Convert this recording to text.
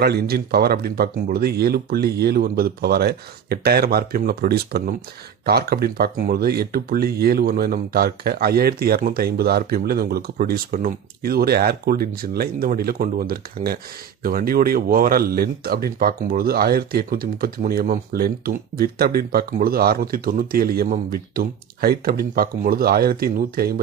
Engine power அப்படின்னு பார்க்கும்பொழுது 7.79 பவரை 8000 RPMல ப்ரொடியூஸ் பண்ணும். டார்க் அப்படின்னு பார்க்கும்பொழுது 8.71 டார்க்கை 5250 RPMல இது உங்களுக்கு ப்ரொடியூஸ் பண்ணும். இது ஒரு ஏர் கூல்டு இன்ஜினில் இந்த வண்டியில் கொண்டு வந்திருக்காங்க. இந்த வண்டியோடைய ஓவரால் லென்த் அப்படின்னு பார்க்கும்பொழுது 1833 mm லென்த்தும், விட்த் அப்படின்னு பார்க்கும்பொழுது 697 mm விட்த்தும், ஹைட் அப்படின்னு பார்க்கும்பொழுது 1150.